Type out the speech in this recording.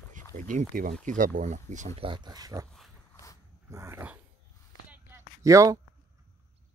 És akkor gyimpi van, kizabolnak viszontlátásra. Mára. Jó.